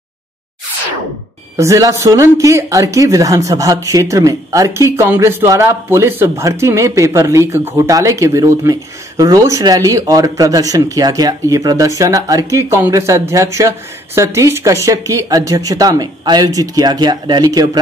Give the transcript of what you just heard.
जिला सोलन के अर्की विधानसभा क्षेत्र में अर्की कांग्रेस द्वारा पुलिस भर्ती में पेपर लीक घोटाले के विरोध में रोष रैली और प्रदर्शन किया गया। ये प्रदर्शन अर्की कांग्रेस अध्यक्ष सतीश कश्यप की अध्यक्षता में आयोजित किया गया। रैली के उपरांत।